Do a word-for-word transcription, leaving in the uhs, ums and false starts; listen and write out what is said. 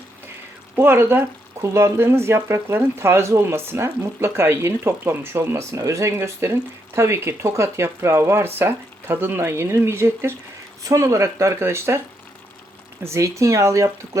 Bu arada kullandığınız yaprakların taze olmasına, mutlaka yeni toplanmış olmasına özen gösterin. Tabii ki tokat yaprağı varsa tadından yenilmeyecektir. Son olarak da arkadaşlar zeytinyağlı yaptıkları